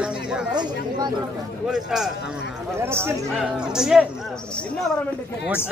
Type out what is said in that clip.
என்ன வரம் என்று?